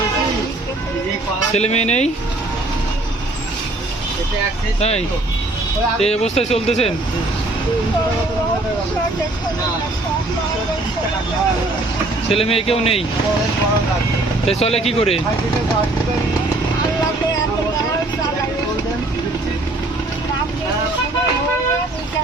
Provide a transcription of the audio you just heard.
ছেলে মেয়ে নেই? তাই এই অবস্থায় চলতেছেন? ছেলে মেয়ে কেউ নেই, তাই চলে কি করে?